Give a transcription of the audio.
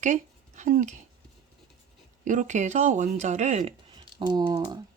개? 한 개. 이렇게 해서 원자를